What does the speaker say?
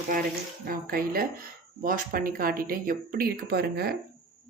பாருங்கள், நான் கையில் வாஷ் பண்ணி காட்டிட்டேன். எப்படி இருக்குது பாருங்கள்.